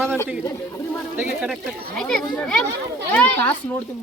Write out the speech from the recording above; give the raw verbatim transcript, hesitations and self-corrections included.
ತೆಗಿ, ಕರೆಕ್ಟ್. ತಾಸು ನೋಡ್ತೀನಿ.